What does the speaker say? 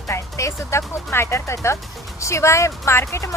ते सुद्धा खूप मॅटर करतं. शिवाय मार्केटमध्ये.